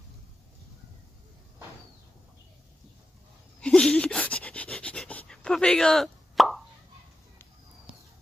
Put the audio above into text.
På fingeret.